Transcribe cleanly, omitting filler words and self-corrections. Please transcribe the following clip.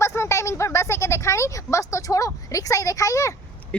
બસનું ટાઈમિંગ, પણ બસ એકે દેખાણી? બસ તો છોડો, રિક્ષા દેખાઈ હે.